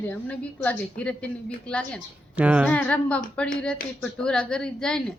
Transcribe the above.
અમને બીક લાગે, ધીરે ધીરે બીક લાગે ને. હા. જ્યાં રમવા પડી રહેતી પણ ટોરા કરી જ જાય ને.